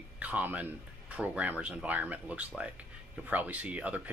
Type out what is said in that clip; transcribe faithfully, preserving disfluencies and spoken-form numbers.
Common programmer's environment looks like. You'll probably see other pictures.